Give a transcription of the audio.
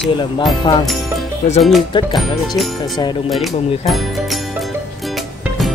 Chia làm 3 khoang, nó giống như tất cả các cái chiếc xe Dongfeng X30 khác.